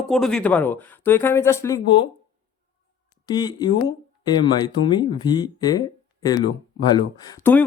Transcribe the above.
কোডও দিতে পারো। তো এখানে আমি জাস্ট লিখবো TUMI, তুমি, VALO, ভালো। তুমি।